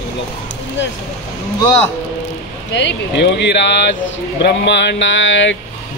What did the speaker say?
वाह। योगी राज, ब्रह्मांड नायक।